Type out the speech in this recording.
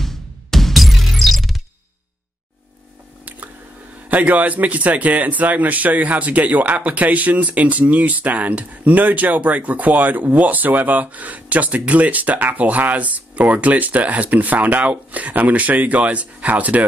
Hey guys, Mickey Tech here, and today I'm going to show you how to get your applications into Newsstand. No jailbreak required whatsoever, just a glitch that Apple has, or a glitch that has been found out, and I'm going to show you guys how to do it.